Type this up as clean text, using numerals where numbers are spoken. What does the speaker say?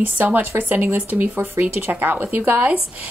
So much for sending this to me for free to check out with you guys.